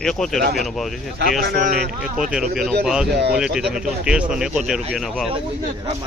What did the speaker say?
71 રૂપિયાનો ભાવ છે. 1371 રૂપિયાનો ભાવ. ક્વોલિટી તમે જો, 1371 રૂપિયાના ભાવ.